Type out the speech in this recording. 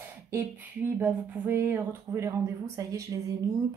Et puis, bah, vous pouvez retrouver les rendez-vous, ça y est, je les ai mis.